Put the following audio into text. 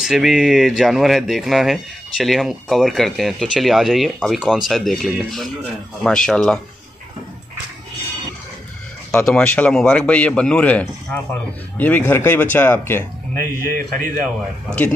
दूसरे भी जानवर है देखना है, चलिए हम कवर करते हैं। तो चलिए आ जाइए, अभी कौन सा है देख लेंगे। माशाल्लाह। हाँ तो माशाल्लाह मुबारक भाई, ये बन्नूर है। हाँ फारूक। ये भी घर का ही बच्चा है आपके? नहीं, ये खरीदा हुआ है। कितने?